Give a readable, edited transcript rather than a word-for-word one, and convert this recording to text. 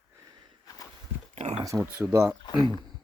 Вот сюда.